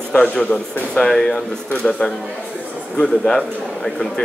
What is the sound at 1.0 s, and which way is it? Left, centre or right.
Speech, centre.